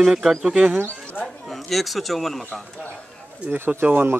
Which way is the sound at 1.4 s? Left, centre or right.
Centre.